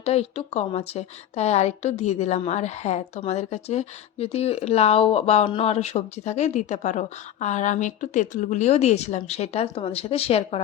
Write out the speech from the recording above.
একটু কম আছে, তাই আরেকটু দিয়ে দিলাম। আর হ্যাঁ, তোমাদের কাছে যদি লাউ বা অন্য আরও সবজি থাকে দিতে পারো। আর আমি একটু তেঁতুলগুলিও দিয়েছিলাম, সেটা তোমাদের সাথে শেয়ার করা।